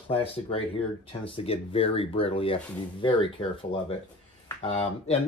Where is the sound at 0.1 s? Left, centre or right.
Left.